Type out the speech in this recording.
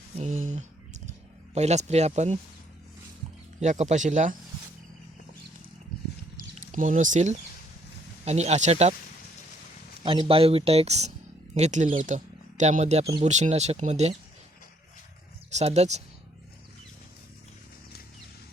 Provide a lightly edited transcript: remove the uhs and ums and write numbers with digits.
पहिला स्प्रे आपण या कपाशीला मोनोसिल आणि आशाटाप आणि बायोविटाएक्स घेतलेलं होतं. त्यामध्ये आपण बुरशीनाशकमध्ये साधंच.